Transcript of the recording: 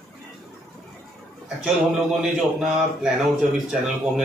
actual हम लोगों ने जो अपना प्लान आउट जब इस चैनल को हमने